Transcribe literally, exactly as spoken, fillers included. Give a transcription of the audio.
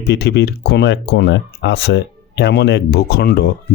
পৃথিবীর কোনো এক কোণে আছে এমন এক ভূখণ্ড।